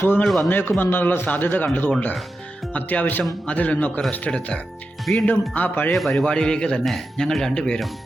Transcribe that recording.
അസുഖങ്ങൾ വന്നേക്കുമെന്നുള്ള സാധ്യത കണ്ടതുകൊണ്ട് അത്യാവശ്യം അതിൽ നിന്നൊക്കെ റെസ്റ്റ് എടുത്ത് വീണ്ടും ആ പഴയ പരിപാടിയിലേക്ക് തന്നെ ഞങ്ങൾ രണ്ടുപേരും.